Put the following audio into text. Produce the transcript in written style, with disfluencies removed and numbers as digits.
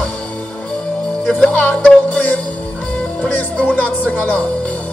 If your heart don't clean, please do not sing along.